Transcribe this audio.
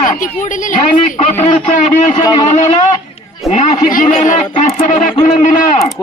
यांनी कोथरूडचं अधिवेशन घालवलं, नाशिक जिल्ह्याला कांस्य पदक मिळवून दिलं.